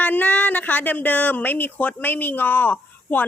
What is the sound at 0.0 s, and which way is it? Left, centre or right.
Speech, left.